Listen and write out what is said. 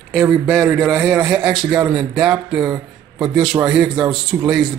Every battery that I had, I actually got an adapter for this right here because I was too lazy to